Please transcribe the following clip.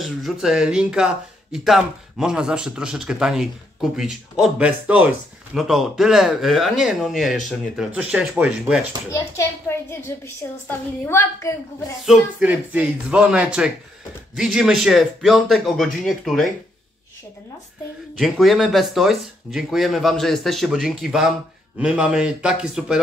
Wrzucę linka i tam można zawsze troszeczkę taniej kupić od Best Toys. No to tyle, a nie, no nie, jeszcze nie tyle. Coś chciałeś powiedzieć, bo ja ci przerwę. Ja chciałem powiedzieć, żebyście zostawili łapkę w górę, subskrypcję i dzwoneczek. Widzimy się w piątek o godzinie której? 17. Dziękujemy Best Toys, dziękujemy Wam, że jesteście, bo dzięki Wam my mamy taki super